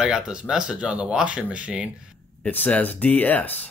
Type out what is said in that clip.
I got this message on the washing machine. It says DS.